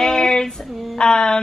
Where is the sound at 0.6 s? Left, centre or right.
Centre.